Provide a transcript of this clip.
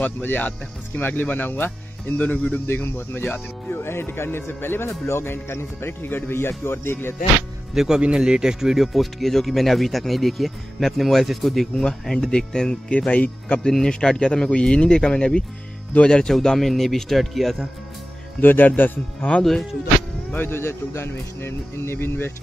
बहुत मज़े आते हैं। उसकी मैं अगले बनाऊंगा, इन दोनों वीडियो में देखने में बहुत मज़े आते हैं। वीडियो एंड करने से पहले, मतलब ब्लॉग एंड करने से पहले ट्रिगर्ड भैया की ओर देख लेते हैं। देखो अभी इन्हें latest video post की है जो कि मैंने अभी तक नहीं देखी है। मैं अपने मोबाइल से इसको देखूंगा एंड देखते हैं कि भाई कब इनने स्टार्ट किया था। मेरे को ये नहीं देखा मैंने अभी। 2014 में इनने भी स्टार्ट किया था, 2010, हाँ 2014 भाई, 2014 में इनने भी इन्वेस्ट।